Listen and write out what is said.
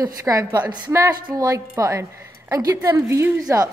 Subscribe button, smash the like button, and get them views up.